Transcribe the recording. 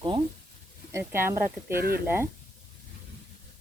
இருக்கும், கேமராக்கு தெரியல.